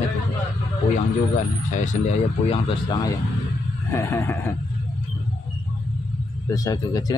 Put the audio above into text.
Puyeng juga nih, saya sendiri aja puyeng terus terang aja. Terus saya kecil.